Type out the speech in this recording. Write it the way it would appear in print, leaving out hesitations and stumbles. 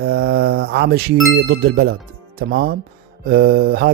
عامل شيء ضد البلد، تمام. هذا.